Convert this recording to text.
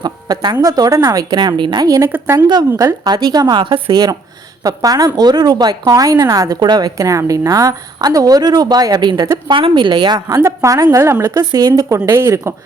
இப்போ தங்கத்தோடு நான் வைக்கிறேன் அப்படின்னா எனக்கு தங்கங்கள் அதிகமாக சேரும். இப்போ பணம் 1 ரூபாய் காயினை நான் அது கூட வைக்கிறேன் அப்படின்னா அந்த 1 ரூபாய் அப்படின்றது பணம் இல்லையா, அந்த பணங்கள் நம்மளுக்கு சேர்ந்து கொண்டே இருக்கும்.